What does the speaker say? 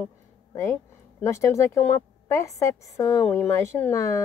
né? Nós temos aqui uma percepção, imaginar.